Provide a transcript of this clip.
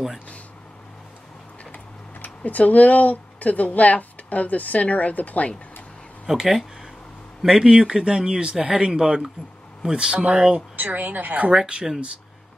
It's a little to the left of the center of the plane. Okay. Maybe you could then use the heading bug with small corrections.